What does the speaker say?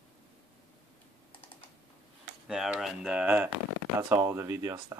There, and that's all the video stuff.